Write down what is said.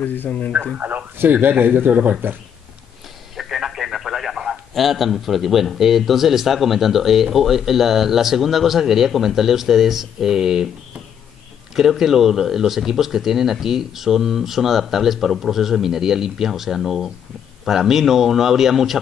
Precisamente. Aló. Sí, fíjate, ya te voy a conectar. Qué pena que me fue la llamada. Ah, también por aquí. Bueno, entonces le estaba comentando. La segunda cosa que quería comentarle a ustedes, creo que los equipos que tienen aquí son adaptables para un proceso de minería limpia, o sea, no, para mí no habría mucha